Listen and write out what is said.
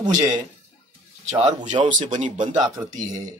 चतुर्भुजें चार भुजाओं से बनी बंद आकृति है।